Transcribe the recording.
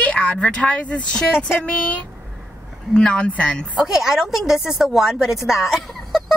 Advertises shit to me. Nonsense. Okay, I don't think this is the one, but it's that.